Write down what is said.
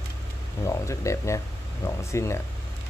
Ngọn rất đẹp nha, ngọn xinh nè.